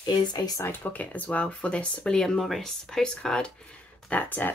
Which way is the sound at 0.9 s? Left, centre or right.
Left.